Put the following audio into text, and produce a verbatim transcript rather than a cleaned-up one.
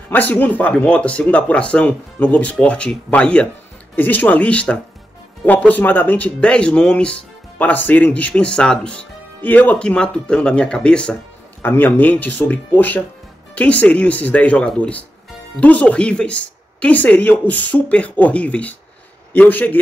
Mas segundo Fábio Mota, segundo a apuração no Globo Esporte Bahia, existe uma lista com aproximadamente dez nomes para serem dispensados. E eu aqui matutando a minha cabeça, a minha mente sobre, poxa, quem seriam esses dez jogadores? Dos horríveis, quem seriam os super horríveis? E eu cheguei